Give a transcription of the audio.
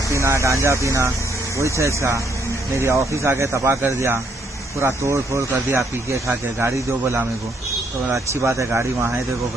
पीना, गांजा पीना, वही है इसका। मेरी ऑफिस आके तबाह कर दिया, पूरा तोड़ फोड़ कर दिया पी के खा के। गाड़ी दो बोला मेरे को, तो बोला अच्छी बात है, गाड़ी वहाँ है देखो।